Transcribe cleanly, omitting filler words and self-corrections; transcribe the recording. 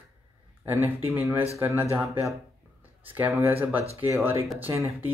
NFT में invest करना जहाँ पे आप स्कैम वगैरह से बच के और एक अच्छे NFT।